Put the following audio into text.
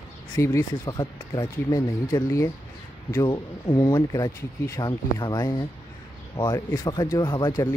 सी bridge इस वक्त कराची में नहीं चल रही है, जो उमूमन कराची की शाम की हवाएं हैं। और इस वक्त जो हवा चल रही।